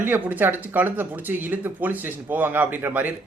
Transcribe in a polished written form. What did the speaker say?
வள்ளியை பிடிச்சி அடிச்சு கழுத்தை பிடிச்சி இழுத்து போலீஸ் ஸ்டேஷன் போவாங்க அப்படின்ற மாதிரி.